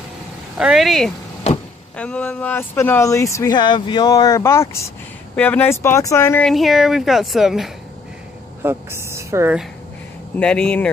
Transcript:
Alrighty, and then last but not least, we have your box. We have a nice box liner in here. We've got some hooks for netting.